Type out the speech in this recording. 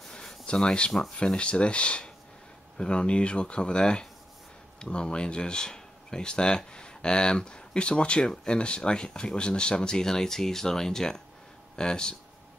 It's a nice matte finish to this. Bit of an unusual cover there. Lone Ranger's face there. I used to watch it in the, like, I think it was in the 70s and 80s, Lone Ranger.